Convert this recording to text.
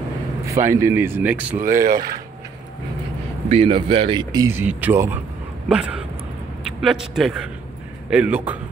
Finding his next lair being a very easy job. But let's take a look.